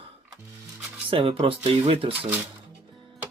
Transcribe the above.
Все, ви просто її витрусили.